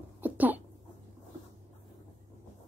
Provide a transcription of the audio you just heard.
Attack.